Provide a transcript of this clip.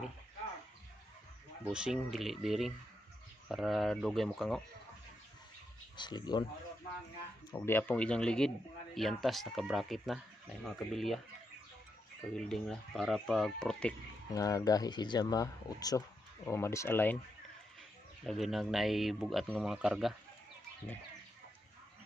Busing dili bearing para dugay mo kango. Mas ligon. Og di apong iyang ligid, iyantas naka-bracket na mga kabilya. Ka-welding na para pag protect nga gahi si Jama 8 o ma-disalign, labi nag naay bugat nga mga karga.